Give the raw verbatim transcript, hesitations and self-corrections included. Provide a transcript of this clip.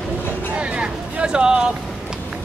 よいしょ。